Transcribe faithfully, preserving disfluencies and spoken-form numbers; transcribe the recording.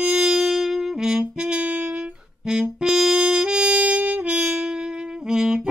(no speech)